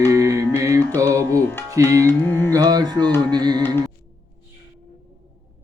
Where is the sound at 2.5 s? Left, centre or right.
Centre.